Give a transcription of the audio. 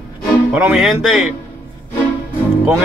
Bueno, mi gente, con